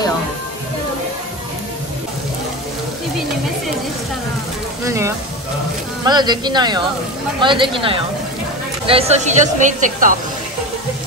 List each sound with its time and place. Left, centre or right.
4.8 s speech: centre